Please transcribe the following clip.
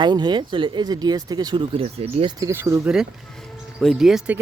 Line হয়ে চলে, এই যে ডিএস থেকে শুরু করেছে, ডিএস থেকে শুরু করে ওই ডিএস থেকে।